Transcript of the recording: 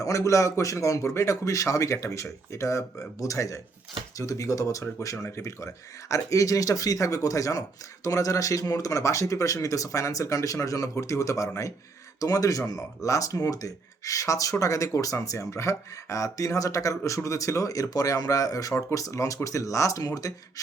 অনেকগুলা question common পড়বে, এটা খুবই স্বাভাবিক একটা বিষয়, এটা বোঝাই যায় যেহেতু বিগত বছরের কোয়েশ্চেন অনেক রিপিট করে। আর এই জিনিসটা ফ্রি থাকবে কোথায় জানো? তোমরা যারা শেষ মুহূর্তে মানে বাসায় প্রিপারেশন নিতেছো, ফাইন্যান্সিয়াল কন্ডিশনের জন্য ভর্তি হতে পারো নাই, তোমাদের জন্য লাস্ট মুহূর্তে 700 টাকা দিয়ে কোর্স আনছি আমরা। 3000 টাকার শুরুতে ছিল, এরপরে আমরা short course launch করছি লাস্ট মুহূর্তে।